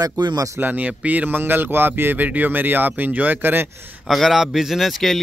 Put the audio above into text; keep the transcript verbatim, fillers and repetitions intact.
कोई मसला नहीं है। पीर मंगल को आप ये वीडियो मेरी आप इंजॉय करें। अगर आप बिजनेस के लिए।